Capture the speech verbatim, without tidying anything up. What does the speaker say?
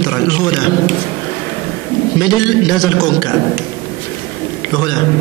اللي هو ده middle nasal concha اللي هو ده.